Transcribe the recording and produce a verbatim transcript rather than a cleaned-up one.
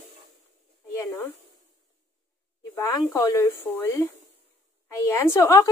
Ayan, oh. Diba? Ang colorful. Ayan. So, okay.